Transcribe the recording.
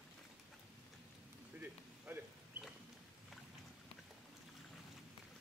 Allez, allez.